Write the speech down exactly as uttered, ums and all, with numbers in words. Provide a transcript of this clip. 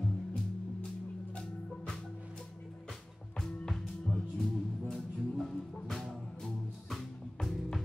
Baju-baju telah using.